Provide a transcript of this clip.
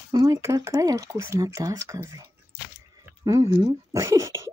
Ой, какая вкуснота, скажи. Угу.